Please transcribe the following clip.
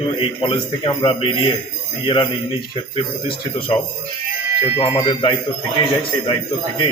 এই কলেজ থেকে আমরা বেরিয়ে নিজেরা নিজ নিজ ক্ষেত্রে প্রতিষ্ঠিত সব, সেহেতু আমাদের দায়িত্ব থেকেই যায়, সেই দায়িত্ব থেকেই।